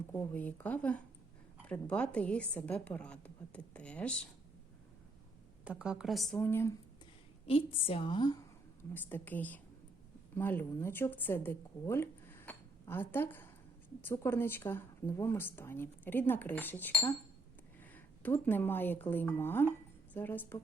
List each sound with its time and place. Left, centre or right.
0.1 s a woman's voice: centre
5.6 s a woman's voice: centre
7.4 s a woman's voice: left